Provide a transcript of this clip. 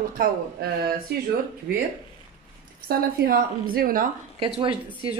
نلقاو séjour كبير، فصاله فيها مزيونه، كتواجد séjour.